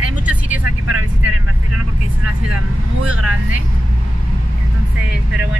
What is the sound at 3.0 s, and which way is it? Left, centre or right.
Speech, right.